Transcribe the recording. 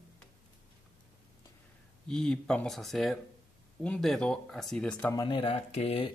Y vamos a hacer un dedo así de esta manera que